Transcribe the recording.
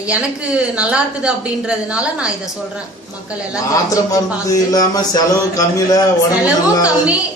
எனக்கு நல்லா இருக்குது அப்படின்றதுனால நான் இதை சொல்றேன். மக்கள் எல்லாம் மாத்திரை மருந்து இல்லாம செலவு கம்மியில உடம்பு செலவும் கம்மி.